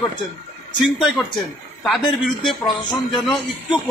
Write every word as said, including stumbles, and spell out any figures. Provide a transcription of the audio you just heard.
করছেন, ছিনতাই করছেন, তাদের বিরুদ্ধে প্রশাসন যেন একটু।